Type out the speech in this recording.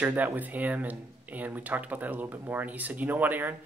Shared that with him, and we talked about that a little bit more. And he said, you know what, Aaron?